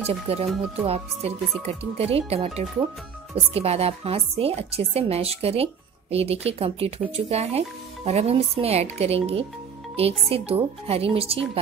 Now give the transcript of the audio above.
जब गर्म हो तो आप इस तरीके से कटिंग करें टमाटर को। उसके बाद आप हाथ से अच्छे से मैश करें। ये देखिए कंप्लीट हो चुका है। और अब हम इसमें ऐड करेंगे 1 से 2 हरी मिर्ची।